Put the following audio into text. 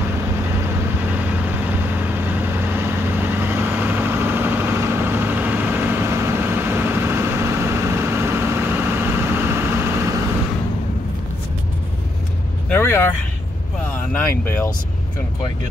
There we are. 9 bales. Couldn't quite get